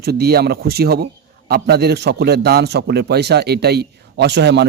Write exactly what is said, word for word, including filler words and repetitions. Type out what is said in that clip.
দিয়ে আমরা খুশি হব। আপনাদের সকলের দান, সকলের পয়সা, এটাই অসহায় মানুষ।